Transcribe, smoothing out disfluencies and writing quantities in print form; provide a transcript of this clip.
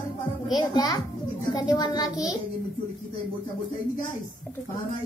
Oke, udah. Ganti warna lagi. Ingin menculik kita yang bocah-bocah ini guys. Para.